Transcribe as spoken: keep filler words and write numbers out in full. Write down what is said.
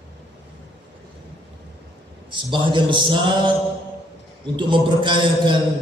Sebahagian besar untuk memperkayakan.